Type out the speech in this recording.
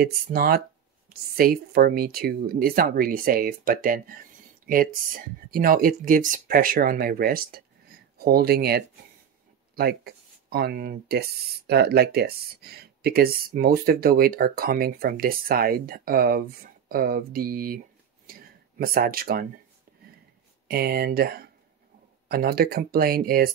It's not safe for me to, it's not really safe, but then it's, you know, it gives pressure on my wrist holding it like on this, like this, because most of the weight are coming from this side of the massage gun. And another complaint is